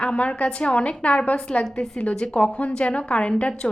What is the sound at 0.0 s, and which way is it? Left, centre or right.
A woman's voice, left.